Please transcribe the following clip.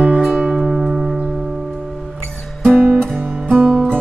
(no speech)